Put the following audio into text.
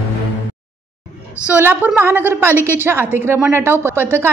सोलापूर महानगरपालिकेच्या अतिक्रमण हटाव पथकाने.